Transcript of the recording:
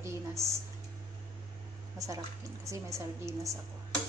Sardinas. Masarap din kasi may sardinas ako.